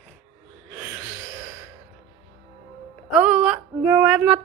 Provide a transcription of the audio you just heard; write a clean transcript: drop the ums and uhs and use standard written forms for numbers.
Oh, não é.